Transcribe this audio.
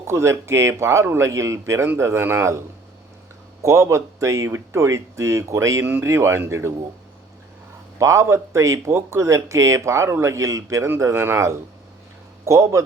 போக்குதற்கே பாருலகில் பிறந்ததனால் கோபத்தை விட்டொழித்து குறையின்றி வாழ்ந்திடுவோம். பாவத்தை போக்குதற்கே பாருலகில் பிறந்ததனால் கோப.